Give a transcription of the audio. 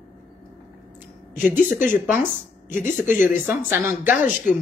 Je dis ce que je pense, je dis ce que je ressens, ça n'engage que